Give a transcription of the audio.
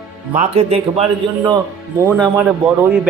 মাকে দেখবার জন্য মন আমার বড়ই।